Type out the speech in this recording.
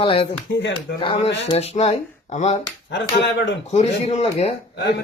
কামের শেষ নাই আমার। আরে চালাই বাড়ুন। খড়ি সিরুম লাগে।